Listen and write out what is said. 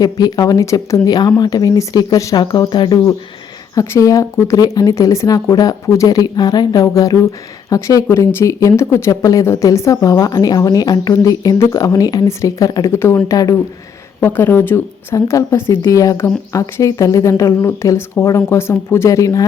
చెప్పి అవని చెప్తుంది. ఆ మాట విని శ్రీకర్ షాక్ అవుతాడు. అక్షయ కూతురే అని తెలిసినా కూడా పూజారి నారాయణరావు గారు అక్షయ్ గురించి ఎందుకు చెప్పలేదో తెలుసా బావా అని అవని అంటుంది. ఎందుకు అవని అని శ్రీకర్ అడుగుతూ ఉంటాడు. ఒకరోజు సంకల్ప సిద్ధి యాగం అక్షయ్ తల్లిదండ్రులను తెలుసుకోవడం కోసం పూజారి.